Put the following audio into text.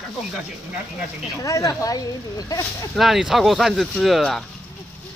他在怀疑你。那你超过30只了啦。